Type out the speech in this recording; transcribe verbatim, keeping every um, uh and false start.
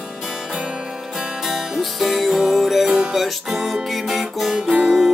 O Senhor é o pastor que me conduz.